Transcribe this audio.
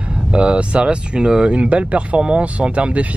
Ça reste une belle performance en termes d'efficience.